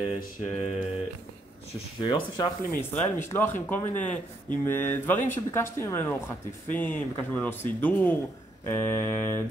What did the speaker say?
שיוסף שלח לי מישראל משלוח עם כל מיני, עם דברים שביקשתי ממנו, חטיפים, ביקשתי ממנו סידור.